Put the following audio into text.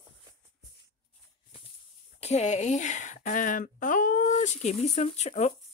Okay. Oh, she gave me some. Oh.